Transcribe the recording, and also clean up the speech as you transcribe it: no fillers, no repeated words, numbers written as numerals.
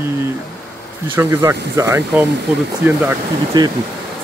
Wie schon gesagt, diese Einkommen produzierende Aktivitäten.